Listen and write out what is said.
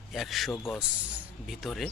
100 গজ ভিতরে।